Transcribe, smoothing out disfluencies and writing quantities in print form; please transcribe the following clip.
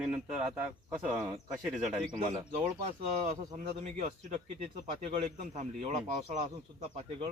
नंतर आता कसे रिझल्ट आले तुम्हाला? जवळपास असं समजा तुम्ही की 80% त्याचं पातेगळ एकदम थांबली. एवढा पावसाळा असून सुद्धा पातेगळ.